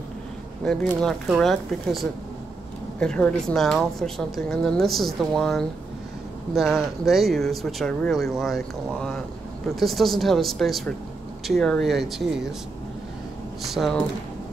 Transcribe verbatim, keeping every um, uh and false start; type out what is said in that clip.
Maybe not correct because it, it hurt his mouth or something. And then this is the one that they use, which I really like a lot. But this doesn't have a space for T R E A Ts. So.